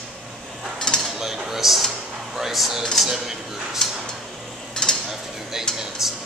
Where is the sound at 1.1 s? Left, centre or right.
Centre.